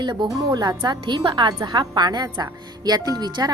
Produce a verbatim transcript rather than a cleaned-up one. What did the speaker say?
बहुमोलाचा थेंब आज हा पाण्याचा यातील विचार.